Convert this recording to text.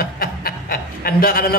Handa ka na.